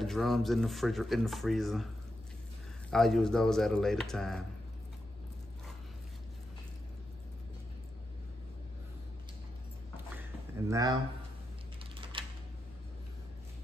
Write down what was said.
Drums in the freezer. I'll use those at a later time. And now,